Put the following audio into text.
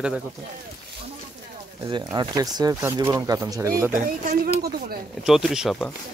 এটা দেখো তো, এই যে আর্টেক্সের কাঞ্জিভরম কাতান শাড়িগুলো দেখেন। এই কাঞ্জিভরম কত করে? 3400 আপা।